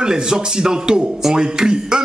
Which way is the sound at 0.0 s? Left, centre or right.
Right.